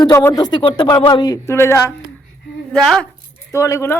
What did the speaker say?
জবরদস্তি করতে পারবো আমি, তুলে যা যা তোল এগুলো।